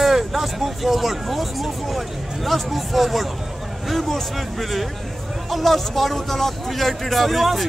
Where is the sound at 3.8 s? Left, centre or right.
Centre.